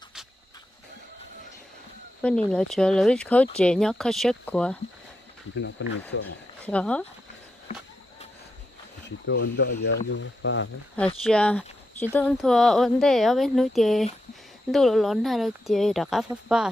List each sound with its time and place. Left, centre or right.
2.2 s speech: centre
5.5 s speech: left
6.6 s speech: centre
9.2 s speech: left
11.2 s speech: centre